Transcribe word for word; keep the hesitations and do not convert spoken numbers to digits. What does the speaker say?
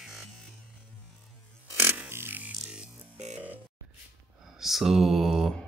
So.